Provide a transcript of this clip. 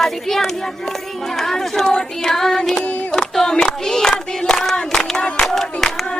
लाड़कियां दियां कुड़ियां छोटियां नी, उत्तों मिट्ठियां दिलां दियां टोटियां।